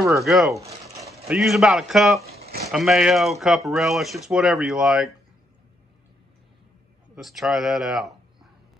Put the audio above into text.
Go. I use about a cup of mayo, a cup of relish. It's whatever you like. Let's try that out.